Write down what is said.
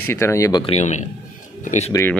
इसी तरह ये बकरियों में है। तो इस ब्रीड में।